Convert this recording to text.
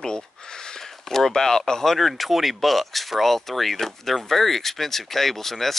Were about 120 bucks for all three. They're very expensive cables, and that's